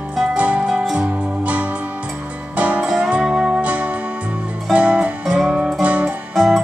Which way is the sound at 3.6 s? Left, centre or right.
Right.